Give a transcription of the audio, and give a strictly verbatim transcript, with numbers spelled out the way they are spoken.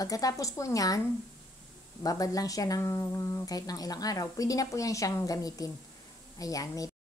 Pagkatapos po niyan, babad lang siya ng kahit ng ilang araw, pwede na po yan siyang gamitin. Ayan, may